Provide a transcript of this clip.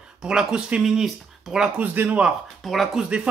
Pour la cause féministe, pour la cause des Noirs, pour la cause des femmes.